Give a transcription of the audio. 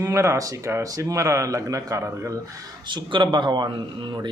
சிம்ம லக்னக்காரர்கள் சுக்கிர பகவானுடைய.